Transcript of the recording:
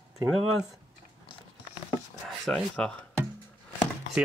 Sehen wir was? Ist so einfach. Ich sehe